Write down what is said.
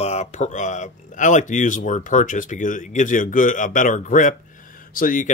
I like to use the word purchase because it gives you a better grip, so you can